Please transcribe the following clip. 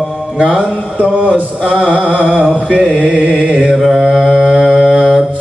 ngantos akhirat.